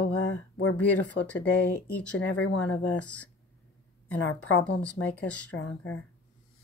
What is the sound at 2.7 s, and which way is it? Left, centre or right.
Speech, centre.